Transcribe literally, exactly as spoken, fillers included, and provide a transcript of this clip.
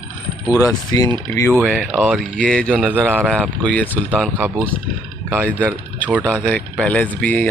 पूरा scene view है। और ये जो नज़र आ रहा है आपको, ये सुल्तान क़ाबूस का इधर छोटा सा एक पैलेस भी।